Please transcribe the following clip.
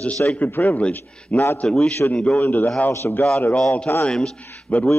A sacred privilege. Not that we shouldn't go into the house of God at all times, but we